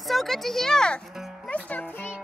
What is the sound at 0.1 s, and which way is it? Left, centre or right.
Speech, centre.